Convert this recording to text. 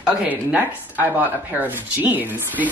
Okay, next I bought a pair of jeans.